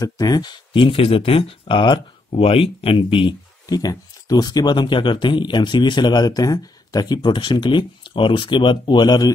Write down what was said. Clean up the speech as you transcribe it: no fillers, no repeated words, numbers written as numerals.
सकते हैं, तीन फेज देते हैं R, Y and B, ठीक है। तो उसके बाद हम क्या करते हैं, MCB से लगा देते हैं ताकि प्रोटेक्शन के लिए, और उसके बाद OLR।